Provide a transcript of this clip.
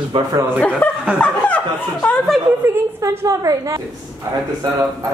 Buffer, I was like, that's I was like, he's singing SpongeBob right now. I had to set up.